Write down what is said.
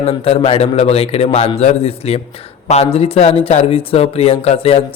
नंतर मॅडमला बघा इकडे मांजर दिसली. मांजरीचं आणि चारवीचं, प्रियंकाचं.